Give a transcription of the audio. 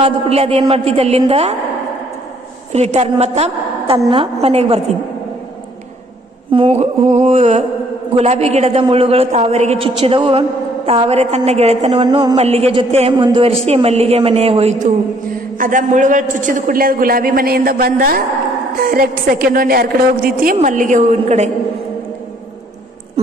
ಆದ ಕೂಡಲೇ ಅದೇನು ಮಾಡ್ತೈತಿ? ಅಲ್ಲಿಂದ ರಿಟರ್ನ್ ಮತ್ತು ತನ್ನ ಮನೆಗೆ ಬರ್ತೀನಿ. ಹೂವು ಗುಲಾಬಿ ಗಿಡದ ಮುಳ್ಳುಗಳು ತಾವರೆಗೆ ಚುಚ್ಚಿದವು. ತಾವರೆ ತನ್ನ ಗೆಳೆತನವನ್ನು ಮಲ್ಲಿಗೆ ಜೊತೆ ಮುಂದುವರಿಸಿ ಮಲ್ಲಿಗೆ ಮನೆಗೆ ಹೋಯಿತು. ಅದ ಮುಳ್ಳುಗಳು ಚುಚ್ಚಿದ ಕೂಡಲೇ ಅದು ಗುಲಾಬಿ ಮನೆಯಿಂದ ಬಂದ direct second one ಯಾರ ಕಡೆ ಹೋಗ್ತೈತಿ? ಮಲ್ಲಿಗೆ ಹೂವಿನ ಕಡೆ.